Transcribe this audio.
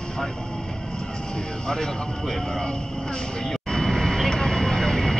あれがかっこええから。いいよ。